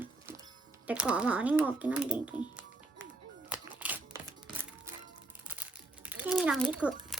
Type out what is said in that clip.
내 거 아마 아닌 것 같긴 한데 이게. 켄이랑 미쿠.